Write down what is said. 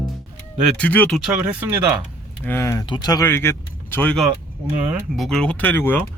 네, 드디어 도착을 했습니다. 예, 도착을 이게 저희가 오늘 묵을 호텔이고요.